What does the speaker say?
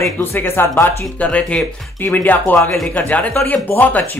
एक दूसरे के साथ बातचीत कर रहे थे, टीम इंडिया को आगे लेकर जा रहे थे और ये बहुत अच्छी।